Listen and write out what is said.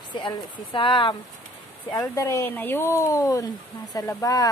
Si Sam. Si Aldrin, ayun. Nasa labas.